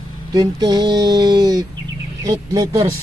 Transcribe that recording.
28 liters.